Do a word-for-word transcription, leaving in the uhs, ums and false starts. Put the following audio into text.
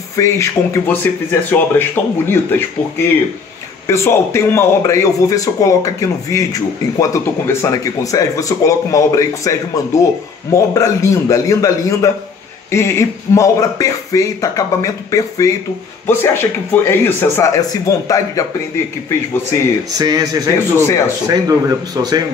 Fez com que você fizesse obras tão bonitas? Porque, pessoal, tem uma obra aí, eu vou ver se eu coloco aqui no vídeo, enquanto eu tô conversando aqui com o Sérgio, você coloca uma obra aí que o Sérgio mandou, uma obra linda, linda, linda, e, e uma obra perfeita, acabamento perfeito. Você acha que foi, é isso, essa, essa vontade de aprender que fez você Sim, sim, sem ter sucesso? dúvida, Sem dúvida, professor, sem